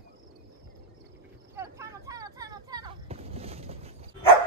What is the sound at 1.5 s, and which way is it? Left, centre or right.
Vehicle, centre.